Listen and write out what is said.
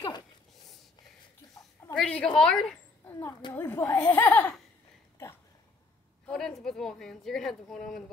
Go. Ready to go hard? Not really, but go. Hold on with both hands. You're gonna have to hold on with